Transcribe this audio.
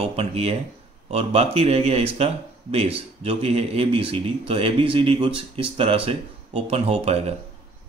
Open किए हैं और बाकी रह गया इसका बेस जो कि है ABCD। तो ABCD कुछ इस तरह से ओपन हो पाएगा।